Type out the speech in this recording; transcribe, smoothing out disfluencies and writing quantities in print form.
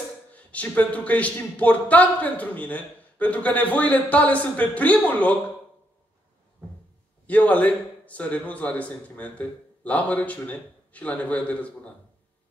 Și pentru că ești important pentru mine, pentru că nevoile tale sunt pe primul loc, eu aleg să renunț la resentimente, la amărăciune și la nevoia de răzbunare.